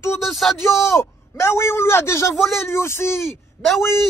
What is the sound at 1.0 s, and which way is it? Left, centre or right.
Speech, left.